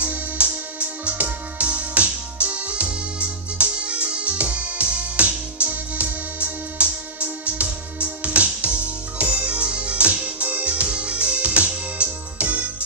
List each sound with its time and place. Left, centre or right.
0.0 s music: right